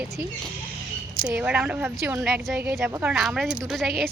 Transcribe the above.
গেছি। তো এবার আমরা ভাবছি অন্য এক জায়গায় যাব, কারণ আমরা যে দুটো জায়গায়।